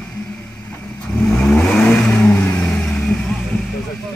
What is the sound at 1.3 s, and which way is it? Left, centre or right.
Vehicle, centre.